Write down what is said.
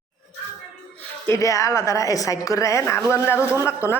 এটা আলাদা সাইড করে রাখেন, আলু আনলে আলু থন লাগতো না।